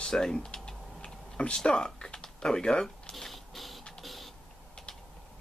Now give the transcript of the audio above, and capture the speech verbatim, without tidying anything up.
Same. I'm stuck. There we go.